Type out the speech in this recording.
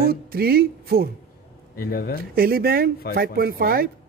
3 4 11 11 5.5.